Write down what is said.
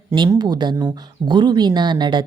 ನೆಂಬುದನ್ನು ಗುರುವಿನ ನಡತೆ.